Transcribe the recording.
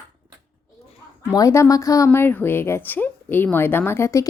ময়দা মাখা আমার হয়ে গেছে। এই ময়দা মাখা থেকে।